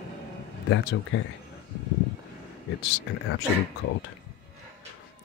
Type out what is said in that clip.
That's okay. It's an absolute cult.